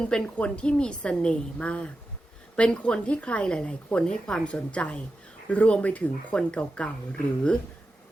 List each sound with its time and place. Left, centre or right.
0.0 s speech: centre
4.7 s speech: left